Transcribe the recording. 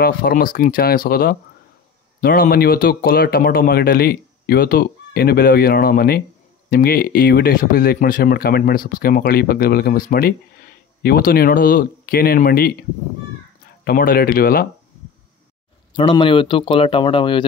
Farmers king ಚಾನಲ್ಗೆ ಸ್ವಾಗತ. ನೋಡೋಣ ಬನ್ನಿ, ಇವತ್ತು ಕೋಲಾರ ಟೊಮಾಟೊ ಮಾರ್ಕೆಟಲ್ಲಿ ಇವತ್ತು ಏನು ಬೆಲೆ ಹೋಗಿದೆ ನೋಡೋಣ ಬನ್ನಿ. ನಿಮಗೆ ಈ ವಿಡಿಯೋ ಇಷ್ಟ ಪ್ಲೀಸ್ ಲೈಕ್ ಮಾಡಿ, ಶೇರ್ ಮಾಡಿ, ಕಾಮೆಂಟ್ ಮಾಡಿ, ಸಬ್ಸ್ಕ್ರೈಬ್ ಮಾಡ್ಕೊಳ್ಳಿ, ಪಕ್ಕದ bell icon press ಮಾಡಿ. ಇವತ್ತು ನೀವು ನೋಡೋದು KNN ಮಂಡಿ ಟೊಮಾಟೊ ರೇಟ್ಗಳಿವೆಲ್ಲ. ನೋಡೋಣ ಬನ್ನಿ, ಇವತ್ತು ಕೋಲಾರ ಟೊಮಾಟೊ.